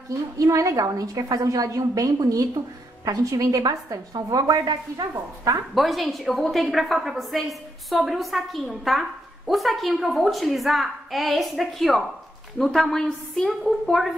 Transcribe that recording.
E não é legal, né? A gente quer fazer um geladinho bem bonito pra gente vender bastante. Então, vou aguardar aqui e já volto, tá? Bom, gente, eu voltei aqui pra falar pra vocês sobre o saquinho, tá? O saquinho que eu vou utilizar é esse daqui, ó, no tamanho 5 por